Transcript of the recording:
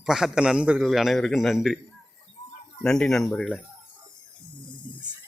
பார்த்த நண்பர்கள் அனைவருக்கும் நன்றி. நன்றி நண்பர்களே.